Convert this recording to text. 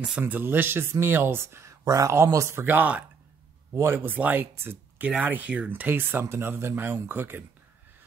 Some delicious meals where I almost forgot what it was like to get out of here and taste something other than my own cooking.